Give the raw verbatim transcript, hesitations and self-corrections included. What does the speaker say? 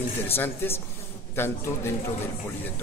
Interesantes, tanto dentro del Polidentro.